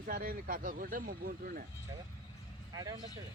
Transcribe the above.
సరే కక్కకుంటే ముగ్గు ఉంటుండే. ఆడే ఉండొచ్చు.